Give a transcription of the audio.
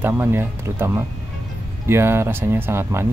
Taman ya terutama. Dia rasanya sangat manis.